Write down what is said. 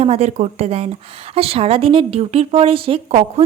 আমাদের করতে দেয় না। আর সারাদিনের ডিউটির পর এসে কখন